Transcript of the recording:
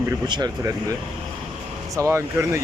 11.30 ertelendi. Sabahın köründe.